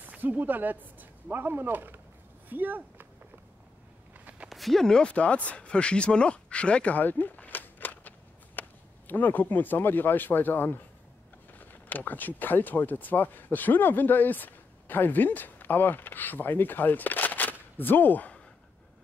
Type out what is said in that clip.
Zu guter Letzt machen wir noch vier Nerf Darts, verschießen wir noch, schräg gehalten. Und dann gucken wir uns da mal die Reichweite an. Boah, ganz schön kalt heute. Zwar, das Schöne am Winter ist, kein Wind, aber schweinekalt. So.